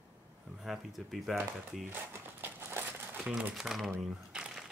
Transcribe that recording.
I'm happy to be back at the King of Tourmaline.